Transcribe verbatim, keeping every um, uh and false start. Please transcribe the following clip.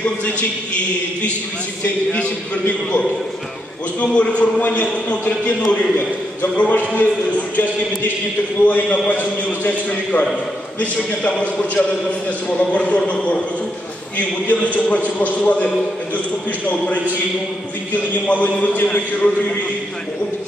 Значить, і двісті вісімдесят вісім твердих блоків. В основу реформування основ третинного рівня запроваджили сучасні медичні технології на базі університетської лікарні. Ми сьогодні там розпочали будівництво лабораторного корпусу і в одинадцятому році влаштували ендоскопічну операційну відділення малоінвазивної хірургії.